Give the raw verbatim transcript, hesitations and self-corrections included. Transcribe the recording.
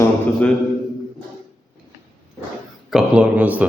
Variantıdır. Qapılarımız da.